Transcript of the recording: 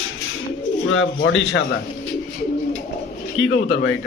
পুরা বডি সাদা। কি কবুতর ভাই এটা?